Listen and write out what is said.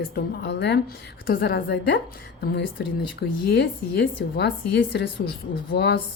Але хто зараз зайде на мою сторіночку, є, у вас є ресурс, у вас.